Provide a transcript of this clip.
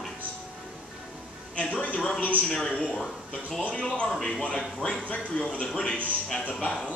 And during the Revolutionary War, the Colonial Army won a great victory over the British at the Battle